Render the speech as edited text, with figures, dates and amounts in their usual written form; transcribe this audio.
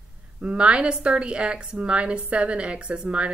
Minus 30x minus 7x is minus